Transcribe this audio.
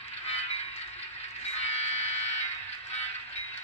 (no speech)